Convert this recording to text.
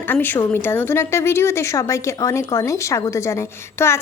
আমি সৌমিতা। নতুন একটা ভিডিওতে সবাইকে অনেক অনেক স্বাগত জানাই। তো।